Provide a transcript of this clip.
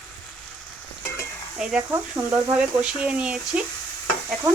এই দেখো সুন্দরভাবে কষিয়ে নিয়েছি। এখন